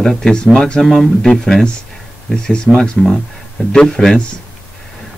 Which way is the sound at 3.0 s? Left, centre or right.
Centre.